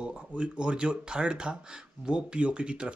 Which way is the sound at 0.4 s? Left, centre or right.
Right.